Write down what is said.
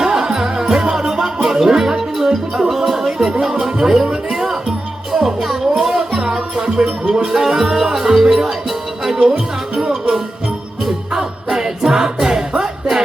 เฮ้ยพ่อดูบ้างพ่อดู น่ารักจังเลยคุณจุ๊บ เฮ้ย เด็กแม่ โอ้โหเนี่ยโอ้โหตามกันเป็นพวนเลย เออตามไปด้วย ไอ้หนูตามร่วงลง เอ้าแต่ช้าแต่ เฮ้ย แต่